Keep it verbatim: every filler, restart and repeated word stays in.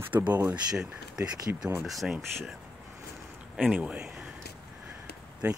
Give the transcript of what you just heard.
Comfortable and shit. They keep doing the same shit. Anyway, thank